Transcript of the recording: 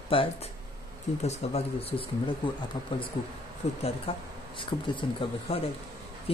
Pert, film polska wagi w Suskim Roku, a po polsku Futerka, skup rysunkowy Chorek.